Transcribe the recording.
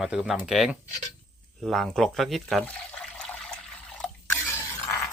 มาเติมน้ำแกง ล้างครกสักนิดกัน